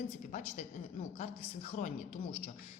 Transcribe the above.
Принципі, бачите, ну, карти синхронні, тому що